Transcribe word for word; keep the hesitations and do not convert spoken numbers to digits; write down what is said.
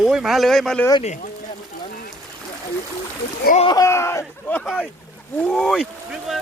ยมาเลยมาเลยนี่ โอ้ยโอ้ยอุ้ย